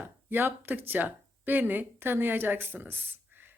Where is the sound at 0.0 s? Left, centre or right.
Right.